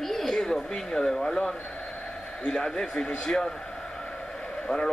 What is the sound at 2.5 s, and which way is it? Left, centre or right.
Speech, centre.